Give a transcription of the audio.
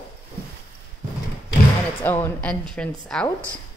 And its own entrance out.